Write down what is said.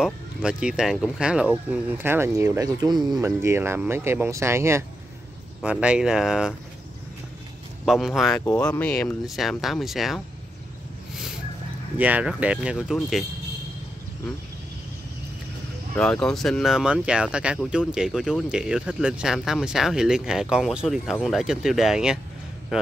Và chi tàn cũng khá là nhiều để cô chú mình về làm mấy cây bonsai ha. Và đây là bông hoa của mấy em Linh Sam 86. Da rất đẹp nha cô chú anh chị. Rồi con xin mến chào tất cả cô chú anh chị. Cô chú anh chị yêu thích Linh Sam 86 thì liên hệ con qua số điện thoại con để trên tiêu đề nha.